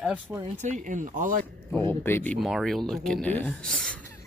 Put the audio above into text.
F4 intake and all I. Oh, baby Mario looking ass.